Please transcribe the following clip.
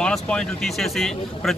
bonus పాయింట్లు తీసేసి ప్రతి